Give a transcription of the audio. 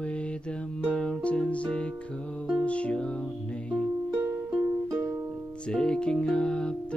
The mountains echoes your name, taking up.